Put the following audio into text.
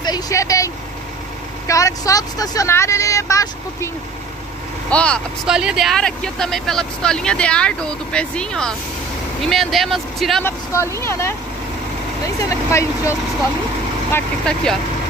Encher bem. Porque a hora que solta o estacionário, ele baixa um pouquinho. Ó, a pistolinha de ar aqui também, pela pistolinha de ar do pezinho, ó. Emendemos, tiramos a pistolinha, né? Nem sei onde é que vai encher as pistolinhas. Aqui, tá aqui, ó.